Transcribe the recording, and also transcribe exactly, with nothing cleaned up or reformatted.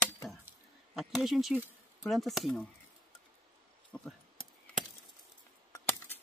Tá. Aqui a gente planta assim, ó. Opa.